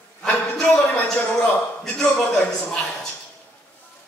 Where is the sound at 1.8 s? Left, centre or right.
Centre.